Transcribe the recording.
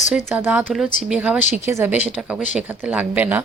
যা দাঁত হলেও চিবিয়ে খাওয়া শিখে যাবে, সেটা কাউকে শেখাতে লাগবে না।